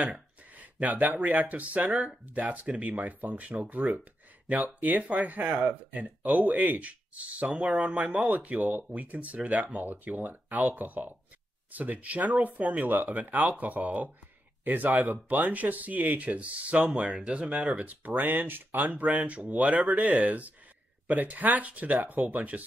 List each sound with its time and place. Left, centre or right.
0.1 s a sound: right
1.2 s speech: right
18.9 s speech: right